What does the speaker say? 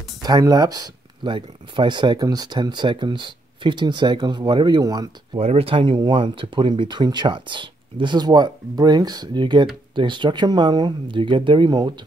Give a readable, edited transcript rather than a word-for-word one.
Time lapse, like 5 seconds, 10 seconds, 15 seconds, whatever you want, whatever time you want to put in between shots. This is what brings, you get the instruction manual, you get the remote.